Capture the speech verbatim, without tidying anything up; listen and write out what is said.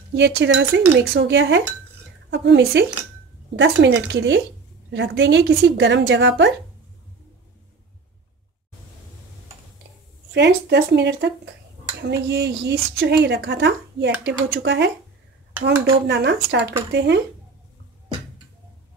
ये अच्छी तरह से मिक्स हो गया है। अब हम इसे दस मिनट के लिए रख देंगे किसी गर्म जगह पर। फ्रेंड्स, दस मिनट तक हमने ये यीस्ट जो है ये रखा था, ये एक्टिव हो चुका है। अब हम डो बनाना स्टार्ट करते हैं।